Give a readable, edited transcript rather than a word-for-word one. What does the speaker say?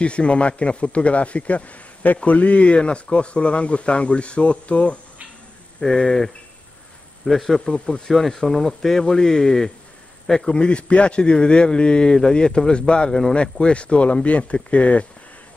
Macchina fotografica. Ecco, lì è nascosto l'orangotango lì sotto, le sue proporzioni sono notevoli. Ecco, mi dispiace di vederli da dietro le sbarre, non è questo l'ambiente che